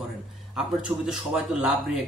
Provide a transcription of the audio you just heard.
করেন, আপনার ছবিতে সবাই তো লাভ রিয়েক্ট।